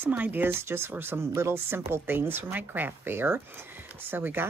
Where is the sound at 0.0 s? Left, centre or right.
Centre.